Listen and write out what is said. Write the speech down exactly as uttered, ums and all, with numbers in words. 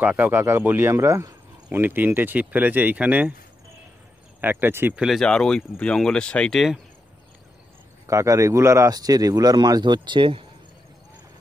কাকা কাকা বলি আমরা, উনি তিনটে ছিপ ফেলেছে এইখানে, একটা ছিপ ফেলেছে আরও ওই জঙ্গলের সাইডে। কাকা রেগুলার আসছে, রেগুলার মাছ ধরছে।